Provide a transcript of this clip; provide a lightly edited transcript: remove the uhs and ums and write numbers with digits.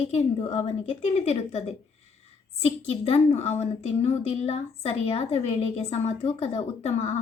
ಹೇಗೆಂದು ಅವನಿಗೆ ತಿಳಿದಿರುತ್ತದೆ. ಸಿಕ್ಕಿದ್ದನ್ನು ಅವನು ತಿನ್ನುವುದಿಲ್ಲ. ಸರಿಯಾದ ವೇಳೆಗೆ ಸಮತೂಕದ ಉತ್ತಮ.